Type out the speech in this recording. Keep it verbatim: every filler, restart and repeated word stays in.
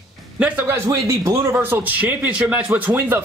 Next up, guys, we have the Blue Universal Championship match between the